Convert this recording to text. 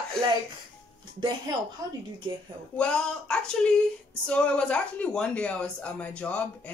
Like, the help, how did you get help? Well, actually, so it was actually one day I was at my job.